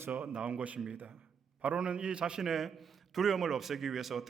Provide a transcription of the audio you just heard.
나온 것입니다. 바로는 이 자신의 두려움을 없애기 위해서.